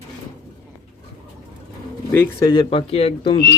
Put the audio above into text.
Big সাইজের পাখি একদম।